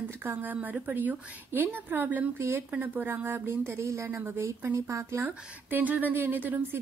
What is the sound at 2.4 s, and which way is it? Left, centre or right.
A woman's voice, right.